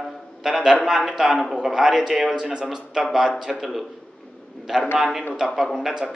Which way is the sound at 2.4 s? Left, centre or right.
Right.